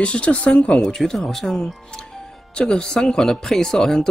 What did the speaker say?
其实这三款我觉得好像这个三款的配色好像都。